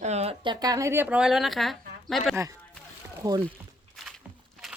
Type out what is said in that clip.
จัดการให้เรียบร้อยแล้วนะคะ ไม่เป็นไร คน